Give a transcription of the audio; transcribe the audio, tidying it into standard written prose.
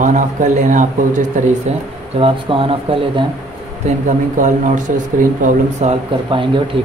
On off कर लेना आपको कुछ इस तरीके से। जब आप इसको ऑन ऑफ कर लेते हैं तो incoming call not show screen problem solve कर पाएंगे और ठीक।